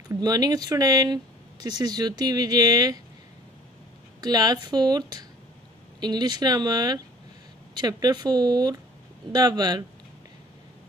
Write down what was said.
Good morning student, this is Jyoti Vijay, class 4th, English grammar, chapter 4, the verb.